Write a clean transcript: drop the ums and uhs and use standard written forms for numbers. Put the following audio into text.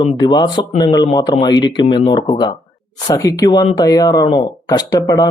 ദിവാസ്വപ്നങ്ങൾ മാത്രമായിരിക്കും എന്നോർക്കുക. സഹിക്കുവാൻ തയ്യാറാണോ? കഷ്ടപ്പെടാൻ